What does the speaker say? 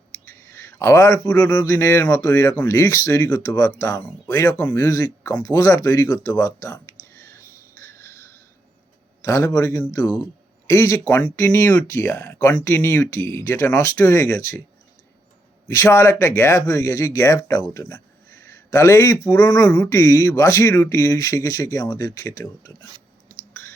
আবার পুরোনো দিনের মতো এরকম লিরিক্স তৈরি করতে পারতাম, ওই রকম মিউজিক কম্পোজার তৈরি করতে পারতাম, তাহলে পরে কিন্তু এই যে কন্টিনিউটি যেটা নষ্ট হয়ে গেছে, বিশাল একটা গ্যাপ হয়ে গেছে, গ্যাপটা হতো না। তাহলে এই পুরনো রুটি, বাসি রুটি সেকে সেকে আমাদের খেতে হতো না।